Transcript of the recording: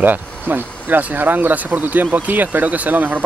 Bueno, gracias Arango, gracias por tu tiempo aquí, espero que sea lo mejor.